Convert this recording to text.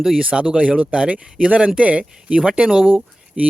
ಈ ಸಾಧುಗಳು ಹೇಳುತ್ತಾರೆ. ಇದರಂತೆ ಈ ಹೊಟ್ಟೆ ನೋವು, ಈ.